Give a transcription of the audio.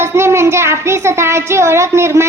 असणे म्हणजे आपली स्वतःची ओळख निर्माण.